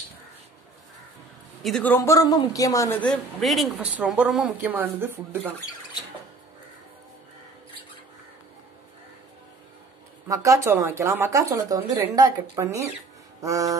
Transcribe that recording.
இதுக்கு ரொம்ப ரொம்ப முக்கியமானது ப்ரீடிங் ஃபர்ஸ்ட் ரொம்ப ரொம்ப முக்கியமானது ஃபுட்டு தான். மக்காச்சோளம் வைக்கலாம். மக்காச்சோளத்தை வந்து ரெண்டாக கட் பண்ணி